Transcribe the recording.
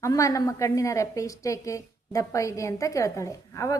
ಅಮ್ಮ, ನಮ್ಮ ಕಣ್ಣಿನ ರೆಪ್ಪೆ ಇಷ್ಟೇಕೆ ದಪ್ಪ ಇದೆ ಅಂತ ಕೇಳ್ತಾಳೆ. ಆವಾಗ.